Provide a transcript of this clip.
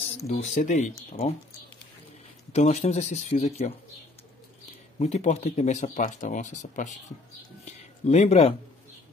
Do CDI, tá bom? Então nós temos esses fios aqui, ó. Muito importante também essa parte, tá bom? Essa parte aqui. Lembra?